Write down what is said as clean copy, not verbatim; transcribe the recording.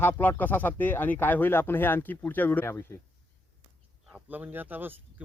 हा प्लॉट कसा साधते आणि काय होईल, आपण हे आणखी पुढच्या व्हिडिओ याविषयी. आपलं म्हणजे आता बस.